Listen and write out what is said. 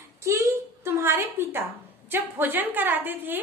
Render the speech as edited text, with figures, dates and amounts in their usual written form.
कि तुम्हारे पिता जब भोजन कराते थे।